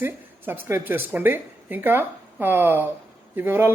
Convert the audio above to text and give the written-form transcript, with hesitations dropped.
Subscribe చేసుకోండి. ఇంకా ఈ వివరాలు.